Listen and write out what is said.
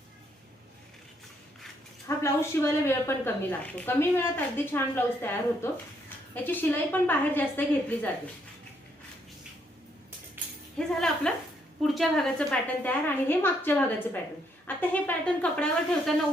हा ब्लाऊज शिवायला वेळ पण कमी लागतो. कमी वेळात अगदी छान ब्लाऊज तयार होतो. याची शिलाई पण बाहेर जास्त घेतली जाते. हे झालं आपलं पुढच्या भागाचं पॅटर्न तयार आणि हे मागच्या भागाचं पॅटर्न. आता हे पॅटर्न कपड्यावर ठेवताना.